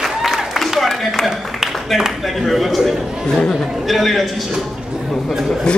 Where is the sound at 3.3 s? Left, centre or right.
Centre.